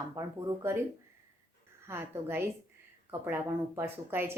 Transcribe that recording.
કામ પણ પૂરું કર્યું. હા, તો ગાઈઝ, કપડાં પણ ઉપર સુકાય છે.